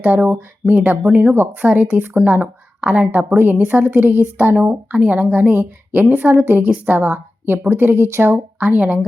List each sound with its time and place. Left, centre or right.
0.0 s a woman's voice: right
8.5 s speech: right